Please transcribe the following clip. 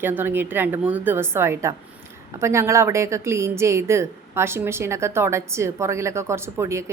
തുടങ്ങിയിട്ട് 2-3 ദിവസമായിട്ടാണ്. അപ്പം ഞങ്ങൾ അവിടെയൊക്കെ ക്ലീൻ ചെയ്ത് വാഷിംഗ് മെഷീനൊക്കെ തുടച്ച് പുറകിലൊക്കെ കുറച്ച് പൊടിയൊക്കെ.